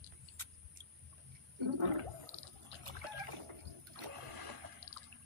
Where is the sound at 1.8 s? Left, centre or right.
Right.